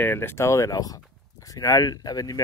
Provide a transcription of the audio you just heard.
El estado de la hoja. Al final la vendimia.